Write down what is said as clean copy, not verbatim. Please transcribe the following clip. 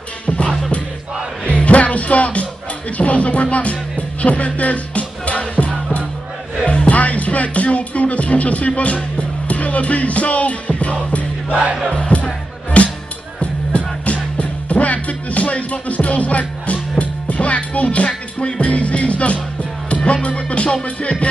Battlestar, explosive with my tremendous. I inspect you through the future, see but Killer B soul. Graphic displays, melt the skills like black blue jackets, queen bees, ease the rolling with patrolman, take.